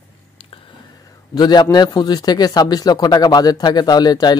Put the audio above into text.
যদি আপনার 25 থেকে 26 লক্ষ টাকা বাজেট থাকে তাহলে চাইলে।